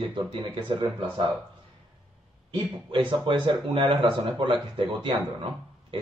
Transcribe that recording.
Eyector tiene que ser reemplazado. Y esa puede ser una de las razones por la que esté goteando, ¿no?